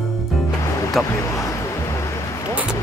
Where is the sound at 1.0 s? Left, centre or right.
Left.